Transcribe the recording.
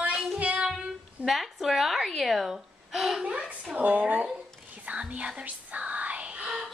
Find him. Max, where are you? Where'd Max go, Erin? He's on the other side.